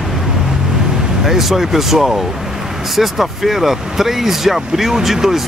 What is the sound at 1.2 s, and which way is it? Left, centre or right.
Speech, centre.